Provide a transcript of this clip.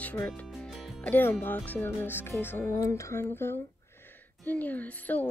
For it. I did an unboxing of this case a long time ago, and yeah, it still